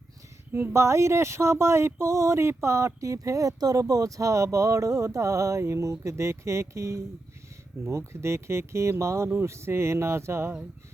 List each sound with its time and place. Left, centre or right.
0.5 s speech: right